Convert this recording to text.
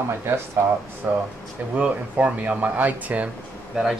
On my desktop, so it will inform me on my iTIM that I